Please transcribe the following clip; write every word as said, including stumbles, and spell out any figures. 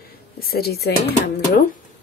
यसरी चाहिँ हाम्रो।